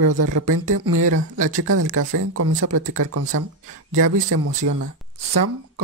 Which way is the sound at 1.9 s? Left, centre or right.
Right.